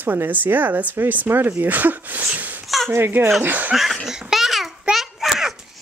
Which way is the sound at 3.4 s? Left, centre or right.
Right.